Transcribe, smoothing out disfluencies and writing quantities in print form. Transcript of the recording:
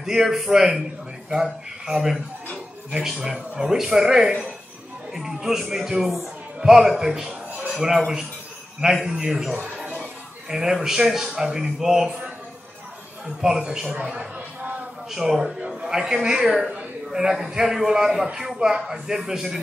Dear friend, may God have him next to him, Maurice Ferré introduced me to politics when I was 19 years old. And ever since, I've been involved in politics all my life. So I came here, and I can tell you a lot about Cuba. I did visit in